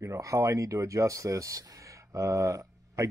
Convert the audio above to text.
how I need to adjust this. I